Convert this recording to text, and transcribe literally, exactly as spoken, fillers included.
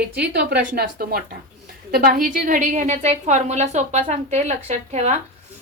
घ्यायची तो प्रश्न असतो मोठा. तर बाहीची घडी घेण्याचा एक फॉर्म्युला सोपा सांगते, लक्षात ठेवा.